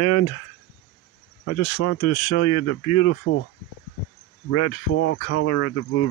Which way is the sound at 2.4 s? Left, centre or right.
Left.